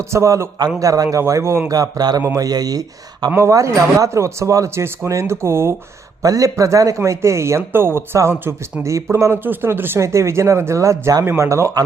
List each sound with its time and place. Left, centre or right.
0.1 s speech: right
1.7 s speech: right
3.5 s speech: right
6.2 s speech: right